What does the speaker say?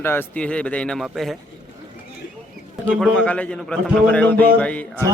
હસ્તીઓ છે, એ બધા ઇનામ આપે છે. ફળમાં કાલે જેનો પ્રથમ નંબર આવ્યો હતો એ ભાઈ.